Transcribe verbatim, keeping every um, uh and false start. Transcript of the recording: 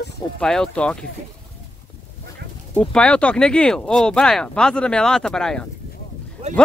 O pai é o toque, filho. O pai é o toque, neguinho. Ô, Brian, vaza da minha lata, Brian.